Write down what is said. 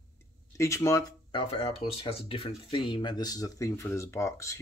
Each month, Alpha Outpost has a different theme, and this is a theme for this box.